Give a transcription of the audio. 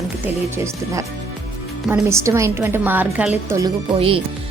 మనకి తెలియజేస్తున్నారు. మనం ఇష్టమైనటువంటి మార్గాలు తొలగిపోయి.